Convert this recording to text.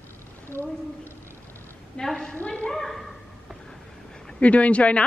Now, You're doing joy now?